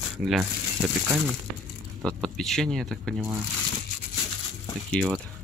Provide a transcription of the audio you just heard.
Для запекания. Тут под печенье, я так понимаю. Такие вот.